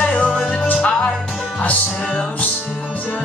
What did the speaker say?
With the tide. I said, oh Susan.